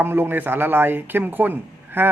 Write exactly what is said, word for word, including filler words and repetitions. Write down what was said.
ลงในสารละลายเข้มข้น